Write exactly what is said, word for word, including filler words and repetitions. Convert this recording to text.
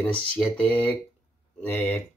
Tienen siete, eh,